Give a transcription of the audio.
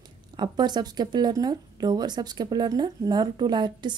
Upper subscapular nerve, lower subscapular nerve, nerve to latissimus.